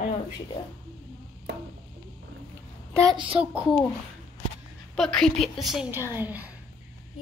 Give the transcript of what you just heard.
I don't know if she did. That's so cool, but creepy at the same time.